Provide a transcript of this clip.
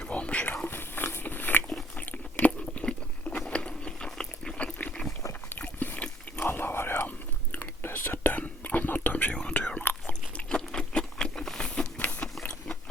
Gibi olmuş ya. Allah var ya, lezzetten anlattığım şeyi unutuyorum.